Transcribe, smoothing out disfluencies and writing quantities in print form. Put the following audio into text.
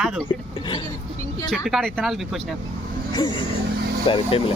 కాదు, చెట్టు కాడ ఇత్తనాలు బిక్కొచ్చిన. సరిపోయిందిలే.